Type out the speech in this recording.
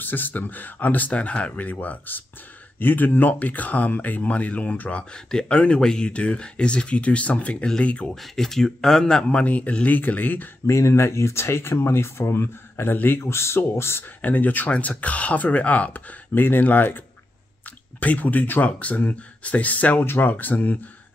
System, understand how it really works. You do not become a money launderer. The only way you do is if you do something illegal. If you earn that money illegally, meaning that you've taken money from an illegal source and then you're trying to cover it up, meaning like people do drugs and they sell drugs and